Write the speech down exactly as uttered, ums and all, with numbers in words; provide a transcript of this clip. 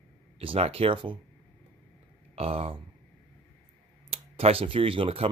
is not careful, um, Tyson Fury is gonna come.